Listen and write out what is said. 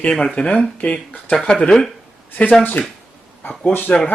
게임 할 때는 게임 각자 카드를 3장씩 받고 시작을.